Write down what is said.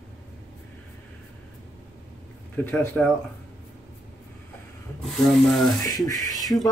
To test out from